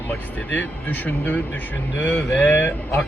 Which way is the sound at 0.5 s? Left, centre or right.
Left.